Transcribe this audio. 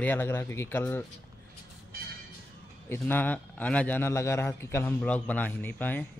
बढ़िया लग रहा है क्योंकि कल इतना आना जाना लगा रहा कि कल हम ब्लॉग बना ही नहीं पाए।